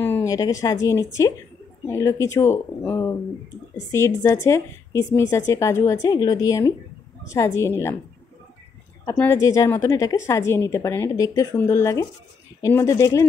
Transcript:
এটাকে সাজিয়ে নিচ্ছি। এগুলো কিছু সিডস আছে, কিশমিশ আছে, কাজু আছে, এগুলো দিয়ে আমি সাজিয়ে নিলাম। আপনারা যে যার মতন এটাকে সাজিয়ে নিতে পারেন, এটা দেখতে সুন্দর লাগে। এর মধ্যে দেখলেন।